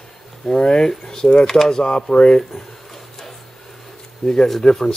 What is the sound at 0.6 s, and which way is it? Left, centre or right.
Speech, left.